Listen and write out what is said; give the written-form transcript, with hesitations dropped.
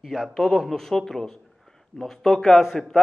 Y a todos nosotros nos toca aceptar.